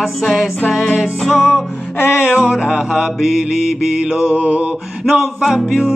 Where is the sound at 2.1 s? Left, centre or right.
Centre.